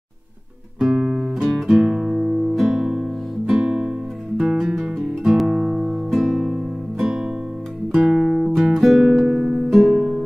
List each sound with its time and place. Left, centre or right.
0.7 s guitar: centre
1.7 s guitar: centre
3.6 s music: right
4.4 s guitar: centre
8.5 s music: centre
9.2 s music: centre